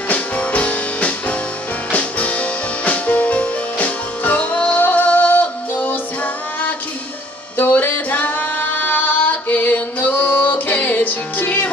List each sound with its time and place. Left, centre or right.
0.1 s music: left
7.5 s singing: left